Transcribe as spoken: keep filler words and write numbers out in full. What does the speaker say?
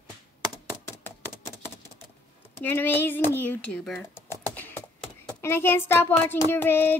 You're an amazing YouTuber. And I can't stop watching your videos.